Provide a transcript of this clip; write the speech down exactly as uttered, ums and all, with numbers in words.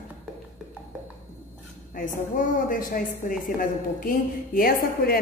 Aí eu só vou deixar escurecer mais um pouquinho. E essa colher